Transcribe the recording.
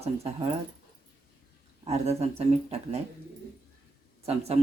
चमचा हळद, अर्धा चमचा मीठ टाकलं आहे, चमचा.